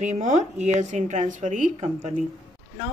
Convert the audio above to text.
3 more years in transferee company. Now.